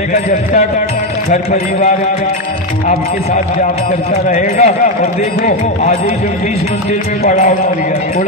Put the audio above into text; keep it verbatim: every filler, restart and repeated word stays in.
जब तक घर परिवार आपके साथ जाप करता रहेगा। और देखो आज ही जगदीश मंदिर में पड़ाव पड़ गया। थोड़ा।